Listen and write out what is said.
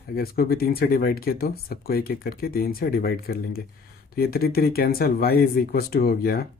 अगर इसको भी 3 से डिवाइड किया तो सबको एक एक करके 3 से डिवाइड कर लेंगे। तो ये 3 3 cancel, y is equals to हो गया।